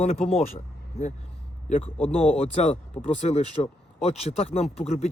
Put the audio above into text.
Не поможе. Ні? Як одного отця попросили, що отче, так нам покропіть.